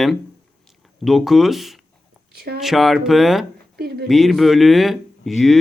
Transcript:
9 çarpı 1 bölü 100.